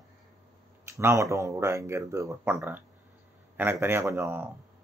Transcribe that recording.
நான் மட்டும் உங்க கூட இங்கேருந்து ஒர்க் பண்ணுறேன், எனக்கு தனியாக கொஞ்சம்.